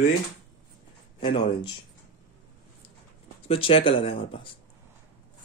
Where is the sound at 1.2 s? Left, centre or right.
Left.